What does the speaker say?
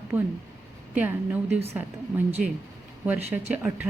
आपण त्या 9 दिवसात म्हणजे वर्षाचे 18.